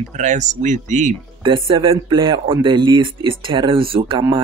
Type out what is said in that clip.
Impressed with him. The seventh player on the list is Terence Zuckerman.